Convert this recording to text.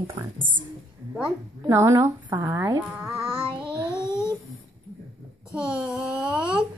Plants. 1. No, 5. 5. 10.